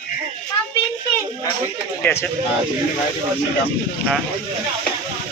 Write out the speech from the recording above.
ঠিক আছে। হ্যাঁ।